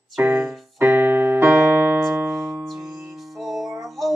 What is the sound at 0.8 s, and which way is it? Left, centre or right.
Keyboard, right.